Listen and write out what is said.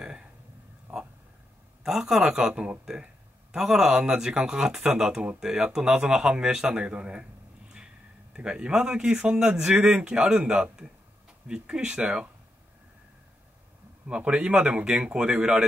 あ、だからかと思って。だからあんな時間かかってたんだと思って、やっと謎が判明したんだけどね。てか、今時そんな充電器あるんだって。びっくりしたよ。まあこれ今でも現行で売られ